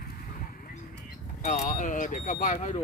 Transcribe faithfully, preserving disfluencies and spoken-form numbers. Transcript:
อ๋อเออเออเดี๋ยวกลับบ้านค่อยดู